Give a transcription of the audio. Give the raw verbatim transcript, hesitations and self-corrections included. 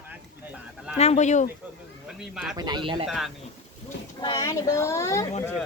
นางบ่อยู่ ไปไหนอีกแล้วแหละ มานี่เบิร์ด